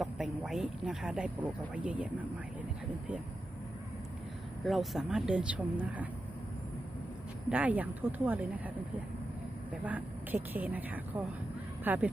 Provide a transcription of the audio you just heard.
ตกแต่งไว้นะคะ ได้ปลูกเอาไว้เยอะแยะมากมายเลยนะคะเพื่อนๆเราสามารถเดินชมนะคะ ได้อย่างทั่ว ๆ เลยนะคะเพื่อนๆแบบว่าเคๆนะคะ ก็พา